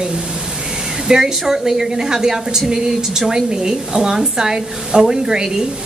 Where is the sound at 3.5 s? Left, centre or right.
Right.